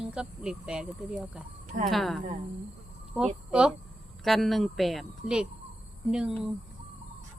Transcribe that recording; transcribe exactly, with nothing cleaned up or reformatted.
กับเลขแปดก็ตัวเดียวกัน ค่ะ ค่ะ โอ้ เจ็ดแปด โอ้ กันหนึ่งแปด เลขหนึ่ง